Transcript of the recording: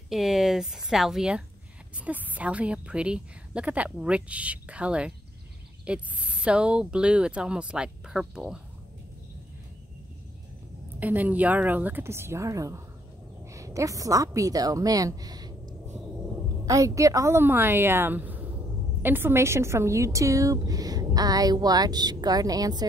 Is salvia. Isn't the salvia pretty? Look at that rich color. It's so blue, it's almost like purple. And then yarrow, look at this yarrow. They're floppy though, man. I get all of my information from YouTube. I watch Garden Answer.